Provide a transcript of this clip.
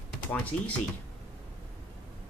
Quite easy.